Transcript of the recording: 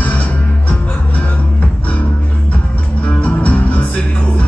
Synku.